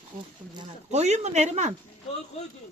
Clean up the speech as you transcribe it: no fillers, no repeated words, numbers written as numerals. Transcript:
Korktum yana. Koyayım mı Neriman? Koy koy.